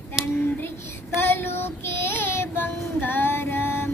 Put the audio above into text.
తండ్రి పలుకే బంగారం.